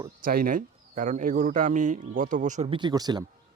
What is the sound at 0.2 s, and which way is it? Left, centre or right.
Speech, right.